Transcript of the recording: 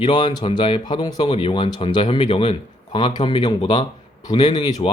이러한 전자의 파동성을 이용한 전자현미경은 광학현미경보다 분해능이 좋아